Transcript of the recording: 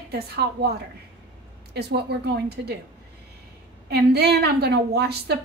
This hot water is what we're going to do. And then I'm going to wash the